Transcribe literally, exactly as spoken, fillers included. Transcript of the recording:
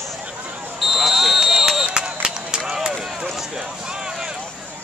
Dropped it. Dropped it. Footsteps.